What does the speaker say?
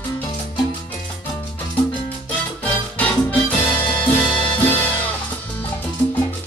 (no speech)